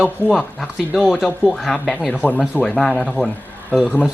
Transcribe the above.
จ้าพวกทักซิโดเจ้าพวก half black เนี่ยทุกคนมันสวยมากนะทุกคนเออคือมัน